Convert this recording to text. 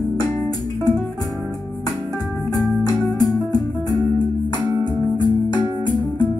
(no speech)